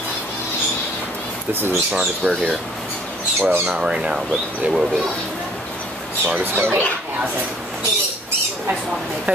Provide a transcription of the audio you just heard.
This is the smartest bird here. Well, not right now, but it will be. Smartest bird.